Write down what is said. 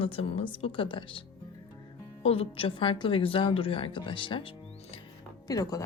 Anlatımımız bu kadar. Oldukça farklı ve güzel duruyor arkadaşlar. Bir o kadar.